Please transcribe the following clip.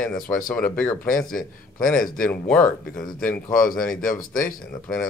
That's why some of the bigger planets didn't work, because it didn't cause any devastation. The planet